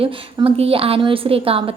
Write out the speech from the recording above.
നമുക്ക് ഈ ആനിവേഴ്സറി ഒക്കെ ആകുമ്പോൾ.